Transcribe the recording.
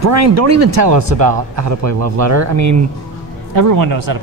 Brian, don't even tell us about how to play Love Letter. I mean, everyone knows how to